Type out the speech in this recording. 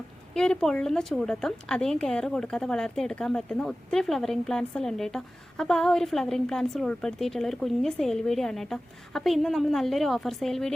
ഈ ഒരു പൊള്ളുന്ന ചൂടത്തും അധികം കെയർ കൊടുക്കാതെ വളർത്തിയെടുക്കാൻ പറ്റുന്ന ഒത്തിരി ഫ്ലവറിങ് പ്ലാന്റ്സുകളുണ്ട് കേട്ടോ. അപ്പോൾ ആ ഒരു ഫ്ലവറിങ് പ്ലാന്റ്സിൽ ഉൾപ്പെടുത്തിയിട്ടുള്ള ഒരു കുഞ്ഞ് സെയിൽ വീഡിയോ ആണ് കേട്ടോ. അപ്പോൾ ഇന്ന് നമ്മൾ നല്ലൊരു offer sale video.